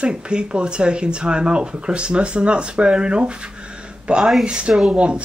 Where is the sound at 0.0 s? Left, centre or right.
Centre.